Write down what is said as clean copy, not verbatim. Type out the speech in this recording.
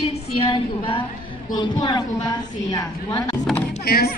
Seanikoba, golporangkoba sea. Has.